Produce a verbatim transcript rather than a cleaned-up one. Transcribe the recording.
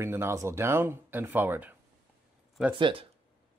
Bring the nozzle down and forward. That's it.